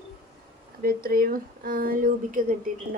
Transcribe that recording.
അപ്പോൾ ഇത്രയും ലൂബിക്ക കിട്ടിയിട്ടുണ്ട്.